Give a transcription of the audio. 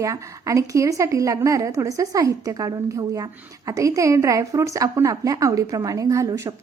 आणि खीरसाठी लागणारं थोडंसं साहित्य काढून घेऊया. आता इथे ड्रायफ्रूट्स आपण आपल्या आवडीप्रमाणे घालू शकतो.